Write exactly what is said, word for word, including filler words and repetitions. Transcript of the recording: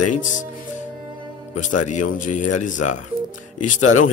Gostariam de realizar. E estarão